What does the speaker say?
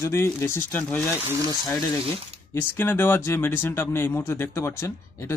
যদি রেসিস্ট্যান্ট হয়ে যায়, এগুলো সাইডে রেখে স্ক্রিনে দেওয়া যে মেডিসিনটা আপনি এই মুহূর্তে দেখতে পাচ্ছেন, এটা।